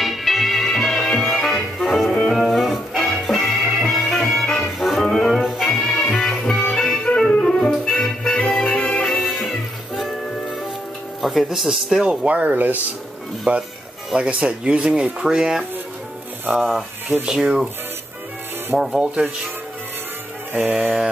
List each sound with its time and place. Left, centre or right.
0.0 s music: centre
2.0 s music: centre
2.3 s music: centre
4.7 s music: centre
9.1 s music: centre
11.1 s speech: centre
12.1 s speech: centre
17.3 s speech: centre
18.8 s speech: centre
20.5 s speech: right